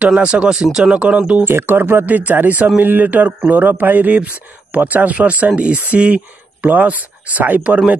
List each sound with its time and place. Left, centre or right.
0.2 s speech: right
1.4 s speech: right